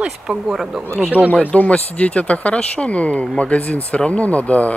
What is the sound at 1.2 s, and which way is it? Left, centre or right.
Speech, left.